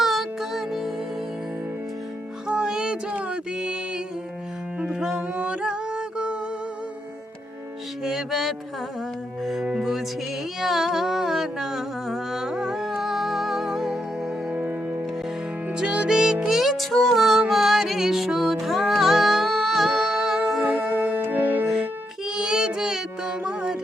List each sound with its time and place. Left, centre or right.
0.0 s music: centre
2.5 s music: centre
8.0 s music: centre
14.5 s music: centre
21.2 s music: right
22.3 s child singing: centre